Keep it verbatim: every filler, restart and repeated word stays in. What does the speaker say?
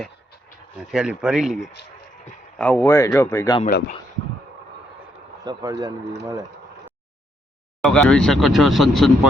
થેલી ભરી લઈએ. આવું હોય જો ભાઈ ગામડામાં. સફરજન બી મળે. જોઈ શકો છો સનસન.